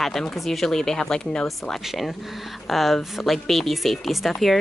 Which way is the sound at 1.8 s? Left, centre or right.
Centre.